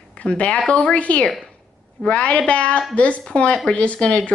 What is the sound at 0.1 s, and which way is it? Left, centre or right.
Speech, left.